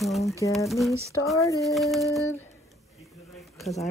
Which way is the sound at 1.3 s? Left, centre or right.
Centre.